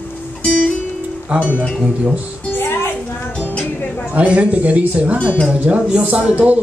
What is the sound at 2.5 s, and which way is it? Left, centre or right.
Music, left.